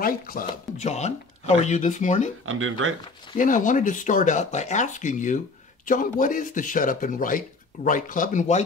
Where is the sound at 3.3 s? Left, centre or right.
Left.